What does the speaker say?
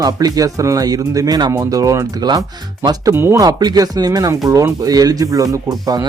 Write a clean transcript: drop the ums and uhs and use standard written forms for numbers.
அப்ளிகேஷனில் இருந்துமே நம்ம வந்து லோன் எடுத்துக்கலாம். மஸ்ட் 3 அப்ளிகேஷன்லையுமே நமக்கு லோன் எலிஜிபிள் வந்து கொடுப்பாங்க.